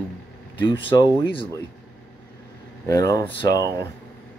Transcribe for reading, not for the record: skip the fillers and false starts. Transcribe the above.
do so easily. You know, so.